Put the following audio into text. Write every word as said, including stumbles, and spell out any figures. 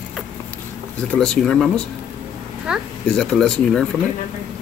Is that the lesson you learned, Mamos? Huh? Is that the lesson you learned from it?